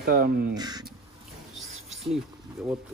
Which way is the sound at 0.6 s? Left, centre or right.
Centre.